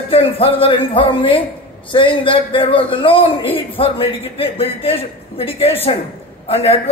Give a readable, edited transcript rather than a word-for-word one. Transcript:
Further informed me, saying that there was no need for medication and.